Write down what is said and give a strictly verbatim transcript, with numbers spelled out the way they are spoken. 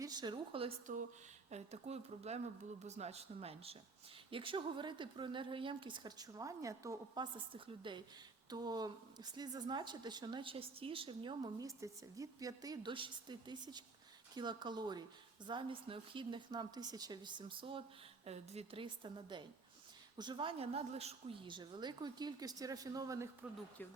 Більше рухались, то такої проблеми було б значно менше. Якщо говорити про енергоємкість харчування, то опасистих людей, то слід зазначити, що найчастіше в ньому міститься від п'яти до шести тисяч кілокалорій, замість необхідних нам тисяча вісімсот, дві тисячі триста на день. Уживання надлишку їжі, великої кількості рафінованих продуктів.